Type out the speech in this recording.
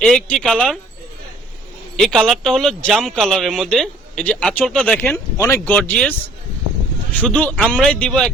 এই একটি কালার, এই কালারটা হলো জাম কালারের মধ্যে। এই যে আঁচলটা দেখেন অনেক গর্জিয়াস, শুধু আমরাই দিব।